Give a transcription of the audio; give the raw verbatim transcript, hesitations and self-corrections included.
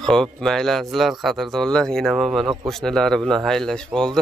Xo'p, mayli azizlar, qadrdonlar, enam mana qo'shnilari bilan xayrlashib oldi.